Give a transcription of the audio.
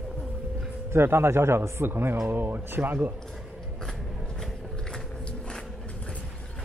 这大大小小的寺可能有七八个。